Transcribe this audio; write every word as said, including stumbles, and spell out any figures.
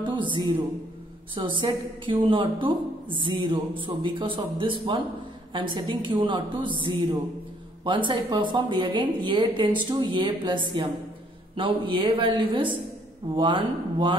To zero. So set Q naught to zero. So because of this one, I am setting Q naught to zero. Once I performed again, A tends to A plus M. Now A value is one, one.